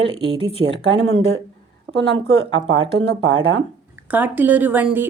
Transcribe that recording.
എഴുതി ചേർക്കാനുമുണ്ട്. അപ്പോൾ നമുക്ക് ആ പാട്ടൊന്ന് പാടാം. കാട്ടിലൊരു വണ്ടി.